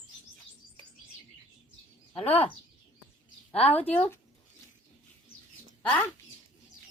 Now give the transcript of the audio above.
Hello, હા, હું થયું? હા.